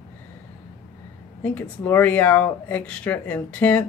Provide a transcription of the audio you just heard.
I think it's L'Oreal Extra Intense.